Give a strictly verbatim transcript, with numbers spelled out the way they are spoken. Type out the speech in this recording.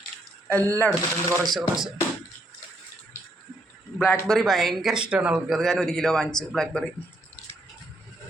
എല്ലാം എടുത്തിട്ടുണ്ട് കുറച്ച് കുറച്ച്. ബ്ലാക്ക്ബെറി ഭയങ്കര ഇഷ്ടമാണ് അവൾക്ക്. അത് ഞാൻ ഒരു കിലോ വാങ്ങിച്ചു ബ്ലാക്ക്ബെറി.